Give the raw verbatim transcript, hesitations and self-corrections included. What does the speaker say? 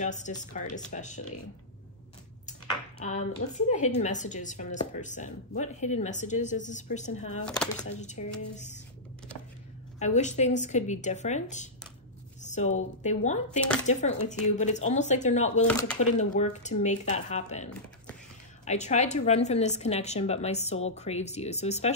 Justice card especially. Um, let's see the hidden messages from this person. What hidden messages does this person have for Sagittarius? I wish things could be different. So they want things different with you, but it's almost like they're not willing to put in the work to make that happen. I tried to run from this connection, but my soul craves you. So especially